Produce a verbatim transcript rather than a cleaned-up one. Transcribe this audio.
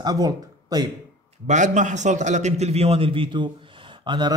فولت. طيب، بعد ما حصلت على قيمة ال في واحد وال في اتنين، أنا.